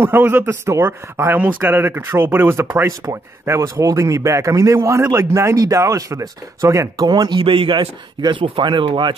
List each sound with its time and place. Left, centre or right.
0.0 s a man's voice: right
2.9 s speech: right
7.1 s speech: right